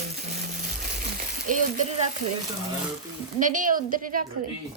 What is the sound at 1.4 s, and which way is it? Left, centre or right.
Speech, right.